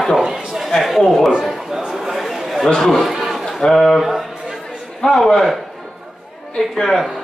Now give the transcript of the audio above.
Toch, echt ongelooflijk. Dat is goed. Nou, ik.